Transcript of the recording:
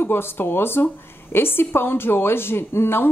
Gostoso. Esse pão de hoje não